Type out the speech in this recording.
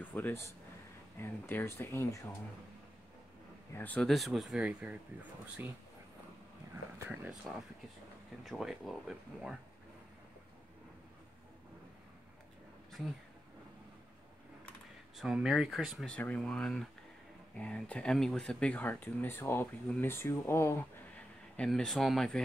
Beautiful this. And there's the angel. Yeah, so this was very, very beautiful. See? Yeah, I'll turn this off because you can enjoy it a little bit more. See? So, Merry Christmas, everyone. And to Emmy with a big heart, to miss all of you, miss you all, and miss all my